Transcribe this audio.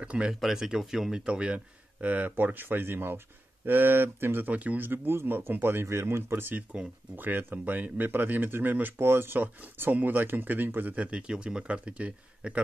Como é, parece aquele filme italiano, Porcos Feios e Maus. Temos então aqui os de Buzz, como podem ver, muito parecido com o Red também, praticamente as mesmas poses, só muda aqui um bocadinho, pois até tem aqui a última carta que é a carta.